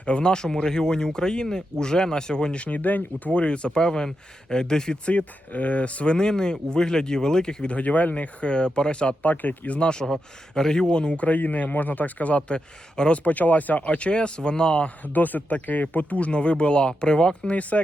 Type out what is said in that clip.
В нашому регіоні України уже на сьогоднішній день утворюється певний дефіцит свинини у вигляді великих відгодівельних поросят, так як із нашого регіону України, можна так сказати, розпочалася АЧС, вона досить таки потужно вибила приватний сектор.